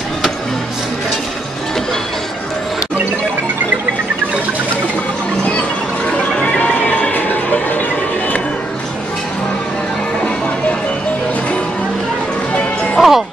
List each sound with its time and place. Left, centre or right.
6.4 s music: left
7.1 s music: left
13.0 s music: centre